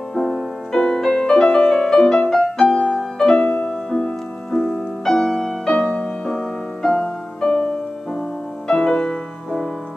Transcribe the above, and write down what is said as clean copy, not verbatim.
(no speech)